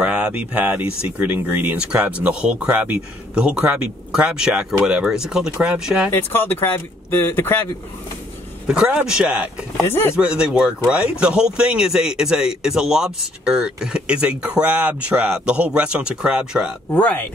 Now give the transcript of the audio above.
Krabby Patty's secret ingredients, crabs, and the whole Krabby Crab Shack or whatever. Is it called the Crab Shack? It's called the Crab. The Crab Shack. Is it? It's where they work, right? The whole thing is a lobster, is a crab trap. The whole restaurant's a crab trap. Right.